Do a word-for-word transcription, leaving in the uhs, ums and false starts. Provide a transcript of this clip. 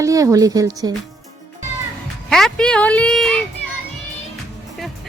চালিয়ে হোলি খেলছে। হ্যাপি হোলি।